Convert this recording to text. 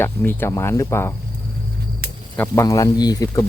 จะมีจะหมานหรือเปล่า กับบังลัน20กระ